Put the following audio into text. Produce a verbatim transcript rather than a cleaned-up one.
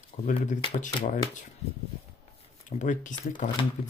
Коли люди відпочивають. Або якісь лікарні.